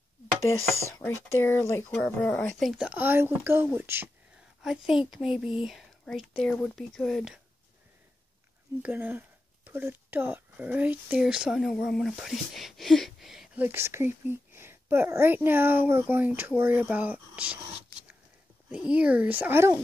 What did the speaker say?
this right there, like wherever I think the eye would go, which I think maybe right there would be good. I'm gonna put a dot right there so I know where I'm gonna put it. It looks creepy. But right now we're going to worry about the ears. I don't